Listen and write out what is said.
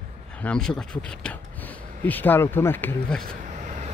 Nem sokat futottam. Istálótól megkerülve ezt.